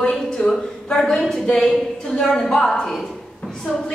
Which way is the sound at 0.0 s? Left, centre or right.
Centre.